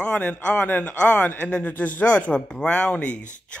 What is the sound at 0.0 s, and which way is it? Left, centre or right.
Speech, left.